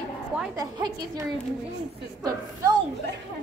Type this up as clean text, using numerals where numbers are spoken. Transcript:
Why the heck is your immune system so bad?